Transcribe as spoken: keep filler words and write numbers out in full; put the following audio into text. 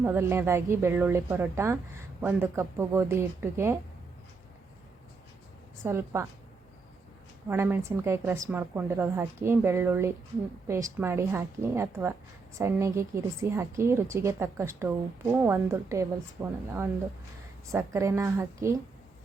ಮೊದಲನೇದಾಗಿ ಬೆಳ್ಳುಳ್ಳಿ ಪರೋಟ. ಒಂದು ಕಪ್ಪು ಗೋಧಿ ಹಿಟ್ಟಿಗೆ ಸ್ವಲ್ಪ ಒಣಮೆಣಸಿನ್ಕಾಯಿ ಕ್ರಷ್ ಮಾಡ್ಕೊಂಡಿರೋದು ಹಾಕಿ, ಬೆಳ್ಳುಳ್ಳಿ ಪೇಸ್ಟ್ ಮಾಡಿ ಹಾಕಿ ಅಥವಾ ಸಣ್ಣಗೆ ಕಿರಿಸಿ ಹಾಕಿ, ರುಚಿಗೆ ತಕ್ಕಷ್ಟು ಉಪ್ಪು, ಒಂದು ಟೇಬಲ್ ಸ್ಪೂನ್ ಒಂದು ಸಕ್ಕರೆನ ಹಾಕಿ.